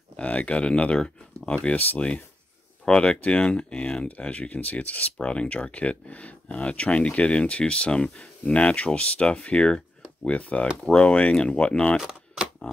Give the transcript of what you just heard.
I got another, obviously, product in, and as you can see, it's a sprouting jar kit. Trying to get into some natural stuff here with growing and whatnot.